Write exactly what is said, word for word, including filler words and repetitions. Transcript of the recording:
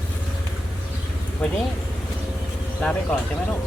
วันนี้ ลาไปก่อนใช่ไหมลูก